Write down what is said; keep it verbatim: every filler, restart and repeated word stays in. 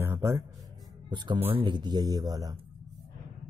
यहाँ पर उसका मान लिख दिया ये वाला।